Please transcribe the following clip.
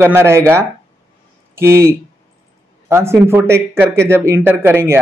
करना रहेगा कि अंश इन्फोटेक करके जब इंटर करेंगे।